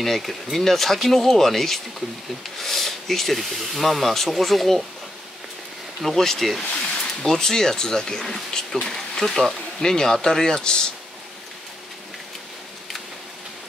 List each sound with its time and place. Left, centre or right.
0.0 s speech: centre
6.0 s speech: centre